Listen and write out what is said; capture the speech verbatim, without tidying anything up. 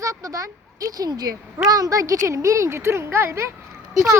Uzatmadan ikinci rounda geçelim. Birinci turun galibi İki.